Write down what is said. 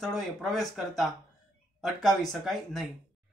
સ્થળોએ પ્રવેશ કરતા અટકાવી શકાય નહીં.